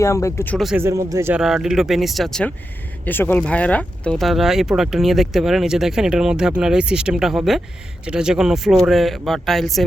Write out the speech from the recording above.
বা একটু ছোটো সাইজের মধ্যে যারা ডিল্ডো পেনিস চাচ্ছেন যে সকল ভাইয়েরা, তো তারা এই প্রোডাক্টটা নিয়ে দেখতে পারেন। এই যে দেখেন, এটার মধ্যে আপনার এই সিস্টেমটা হবে, যেটা যে কোনো ফ্লোরে বা টাইলসে।